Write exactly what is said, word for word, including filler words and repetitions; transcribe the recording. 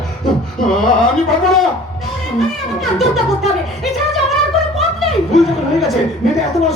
আমি পারবো না। আমাকে আত্মহত্যা করতে হবে, এছাড়া যে আমার আর কোনো পথ নেই। ভুল যখন হয়ে গেছে, মেয়েটা এত বড়।